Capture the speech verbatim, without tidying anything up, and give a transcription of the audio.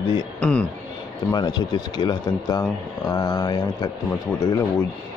Jadi teman nak cerita sikit lah tentang uh, yang teman sebut tadi lah.